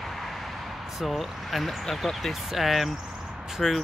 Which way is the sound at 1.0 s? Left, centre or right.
Centre.